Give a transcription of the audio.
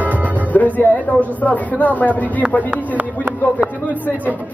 Друзья, это уже сразу финал, мы определим победителя, не будем долго тянуть с этим.